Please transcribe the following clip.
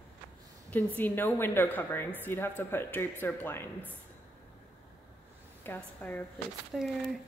You can see no window coverings, so you'd have to put drapes or blinds. Gas fireplace there.